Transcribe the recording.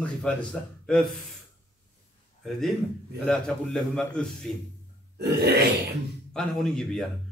İfadesi de öf. Öyle değil mi? Ve la tekullehuma üffin. Hani onun gibi yani.